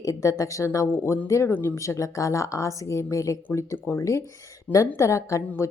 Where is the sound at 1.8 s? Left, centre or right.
Left.